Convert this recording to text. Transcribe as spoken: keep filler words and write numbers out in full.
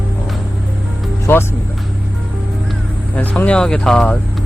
어, 좋았습니다. 그냥 상냥하게 다.